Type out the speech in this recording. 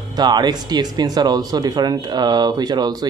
The RxTX pins are also different, which are also